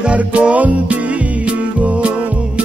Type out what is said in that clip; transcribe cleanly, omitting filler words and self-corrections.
Contigo.